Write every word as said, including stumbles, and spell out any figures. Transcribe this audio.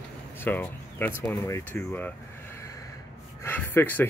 So that's one way to uh, fix a